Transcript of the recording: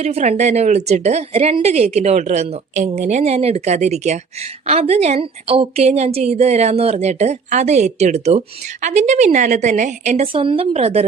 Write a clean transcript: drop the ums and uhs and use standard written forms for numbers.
ഒരു ഫ്രണ്ട് എന്നെ വിളിച്ചിട്ട് 2 കേക്കിന്റെ ഓർഡർ തന്നു. എങ്ങനെയാ ഞാൻ എടുക്കാതിരിക്കുക? അത് ഞാൻ ഓക്കെ, ഞാൻ ചെയ്തു തരാമെന്ന് പറഞ്ഞിട്ട് അത് ഏറ്റെടുത്തു. അതിന്റെ പിന്നാലെ തന്നെ എന്റെ സ്വന്തം ബ്രദർ.